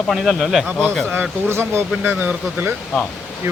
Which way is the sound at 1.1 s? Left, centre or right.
Right.